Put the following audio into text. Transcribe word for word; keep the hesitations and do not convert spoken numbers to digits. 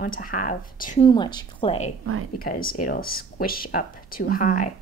Want to have too much clay Right. because it'll squish up too high.